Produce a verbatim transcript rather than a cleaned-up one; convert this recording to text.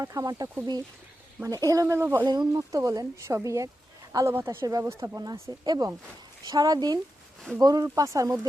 খামারটা খুবই মানে এলোমেলো বলেন, উন্মুক্ত বলেন, সবই এক। আলো বাতাসের ব্যবস্থাপনা আছে এবং সারাদিন গরুর পাছার মধ্যে।